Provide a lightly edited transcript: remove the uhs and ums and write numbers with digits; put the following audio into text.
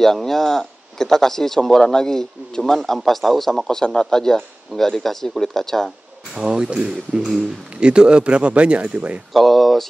Siangnya kita kasih comboran lagi, cuman ampas tahu sama konsentrat aja, nggak dikasih kulit kacang. Oh, itu. Itu berapa banyak itu Pak ya? Kalau